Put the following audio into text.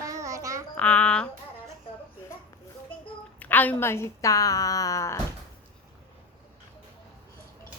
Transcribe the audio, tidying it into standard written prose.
아. 아유, 맛있다.